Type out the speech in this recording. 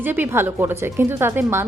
BJP ভালো করেছে, কিন্তু তাতে মানুষ।